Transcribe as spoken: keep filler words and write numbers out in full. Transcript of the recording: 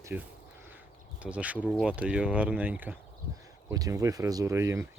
То зашурувати його гарненько. Потім вифрезуруємо.